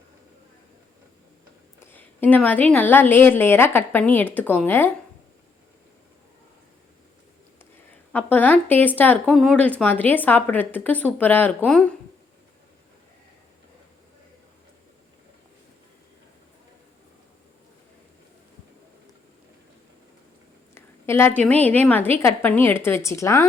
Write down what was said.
இந்த மாதிரி நல்லா லேயர் லேயராக கட் பண்ணி எடுத்துக்கோங்க. அப்போ தான் டேஸ்ட்டாக இருக்கும். நூடுல்ஸ் மாதிரியே சாப்பிட்றதுக்கு சூப்பராக இருக்கும். எல்லாத்தையுமே இதே மாதிரி கட் பண்ணி எடுத்து வச்சுக்கலாம்.